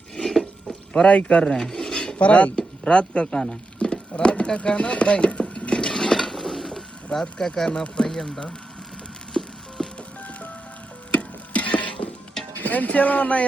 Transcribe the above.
Fry कर रहे हैं। ఫ్రై. रात का खाना। रात का खाना ఫ్రై. రాత్ కా ఖానా ఫ్రై అంట. ఏం చేయాలన్నా?